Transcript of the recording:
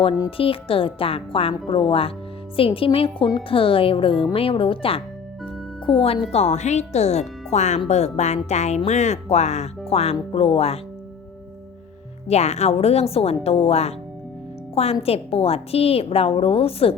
ลที่เกิดจากความกลัว สิ่งที่ไม่คุ้นเคยหรือไม่รู้จัก ควรก่อให้เกิดความเบิกบานใจมากกว่าความกลัว อย่าเอาเรื่องส่วนตัว ความเจ็บปวดที่เรารู้สึก